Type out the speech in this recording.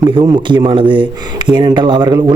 மிகவும் முக்கியமானது. ஏனென்றால் அவர்கள்.